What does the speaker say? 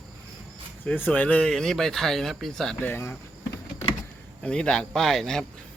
สวยๆเลย อันนี้ใบไทยนะปีศาจแดงนะครับ อันนี้ด่างป้ายนะครับ